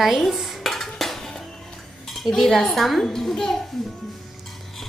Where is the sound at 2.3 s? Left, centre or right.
Centre.